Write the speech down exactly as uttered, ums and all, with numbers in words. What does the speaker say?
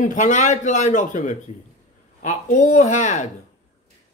Infinite line of symmetry. Uh O has.